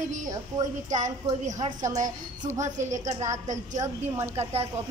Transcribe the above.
कोई भी टाइम, कोई भी हर समय, सुबह से लेकर रात तक जब भी मन करता है कॉफ़ी।